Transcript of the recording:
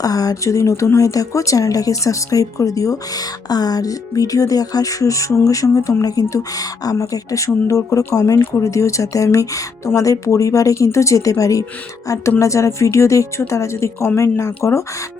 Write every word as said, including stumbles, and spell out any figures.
আর যদি নতুন হয়ে থাকো, চ্যানেলটাকে সাবস্ক্রাইব করে দিও। আর ভিডিও দেখার সঙ্গে সঙ্গে তোমরা কিন্তু আমাকে একটা সুন্দর করে কমেন্ট করে দিও, যাতে আমি তোমাদের পরিবারে কিন্তু যেতে পারি। আর তোমরা যারা ভিডিও দেখছো, তারা যদি কমেন্ট না করো।